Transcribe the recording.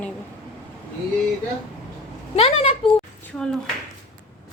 নেবে। না না না, চলো।